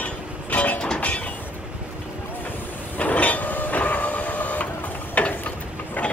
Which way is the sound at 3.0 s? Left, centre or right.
Left.